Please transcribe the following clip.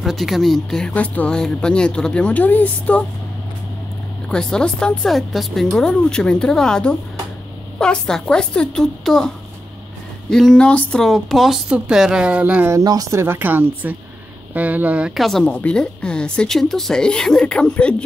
Praticamente questo è il bagnetto, l'abbiamo già visto. Questa è la stanzetta, spengo la luce mentre vado. Basta, questo è tutto il nostro posto per le nostre vacanze. La casa mobile 606 nel campeggio.